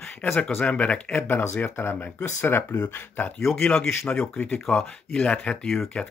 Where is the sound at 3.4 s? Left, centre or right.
Centre; by 5.5 s left.